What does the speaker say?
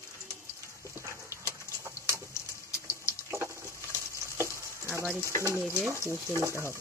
আবার একটু নেড়ে মিশিয়ে নিতে হবে।